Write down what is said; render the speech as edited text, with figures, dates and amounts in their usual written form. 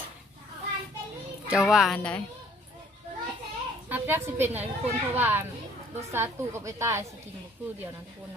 เจ้าว่าอันใด ฮับจักสิเป็นนะทุกคนเพราะว่ารสชาติตู้กับไอ้ต้าสิกินบ่คือเดียวนะทุกคน